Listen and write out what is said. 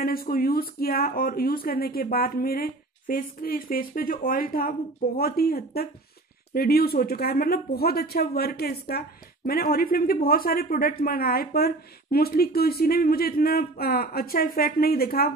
मैंने इसको यूज़ किया और यूज़ करने के बाद मेरे फेस पे जो ऑयल था वो बहुत ही हद तक रिड्यूस हो चुका है। मतलब बहुत अच्छा वर्क है इसका। मैंने ओरिफ्लेम के बहुत सारे प्रोडक्ट मंगाए पर मोस्टली किसी ने भी मुझे इतना अच्छा इफेक्ट नहीं दिखा।